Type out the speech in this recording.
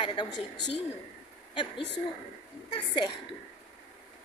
Dá um jeitinho, isso tá certo.